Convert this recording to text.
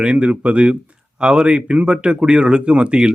இணைந்திருப்பது அவரை பின்பற்றக்கூடியவர்களுக்கு மத்தியில்.